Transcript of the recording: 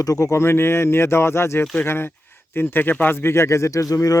কতটুকু কমে নিয়ে দেওয়া যায়, যেহেতু এখানে 3 থেকে 5 বিঘা গেজেটের জমি রয়েছে।